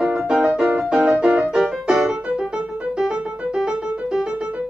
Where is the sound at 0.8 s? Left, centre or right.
Centre.